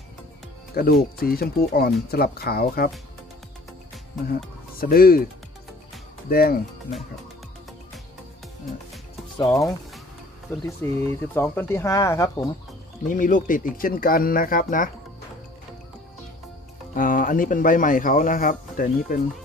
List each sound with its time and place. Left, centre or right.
0.8 s speech: left
4.7 s speech: left
9.4 s speech: centre
13.1 s speech: left
16.9 s speech: left